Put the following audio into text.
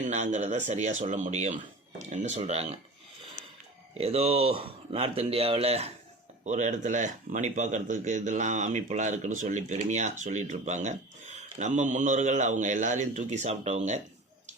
என்னங்கிறத சரியாக சொல்ல முடியும் என்று சொல்கிறாங்க. ஏதோ நார்த் இந்தியாவில் ஒரு இடத்துல மணி பார்க்கறதுக்கு இதெல்லாம் அமைப்பெல்லாம் இருக்குன்னு சொல்லி பெருமையாக சொல்லிகிட்டு இருப்பாங்க. நம்ம முன்னோர்கள் அவங்க எல்லாரையும் தூக்கி சாப்பிட்டவங்க.